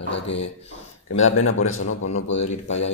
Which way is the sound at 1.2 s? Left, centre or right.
Left.